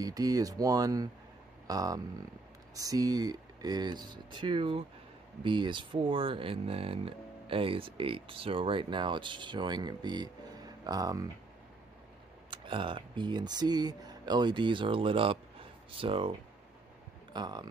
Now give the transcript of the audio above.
is 1, C is 2, B is 4, and then A is 8. So right now it's showing the B and C LEDs are lit up. So